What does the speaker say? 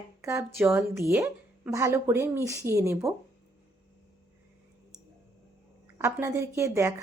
1 cup জল দিয়ে ভালো করে মিশিয়ে নেব। আপনাদেরকে দেখা।